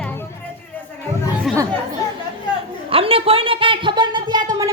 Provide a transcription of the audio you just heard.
અમને કોઈને કાંઈ ખબર નથી. આ તો મને.